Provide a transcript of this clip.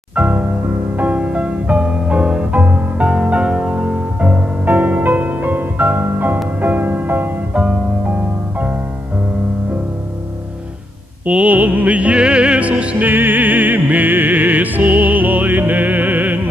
On Jeesus nimi suloinen.